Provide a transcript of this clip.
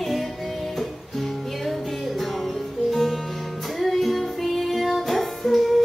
Me? You belong with me. Do you feel the same?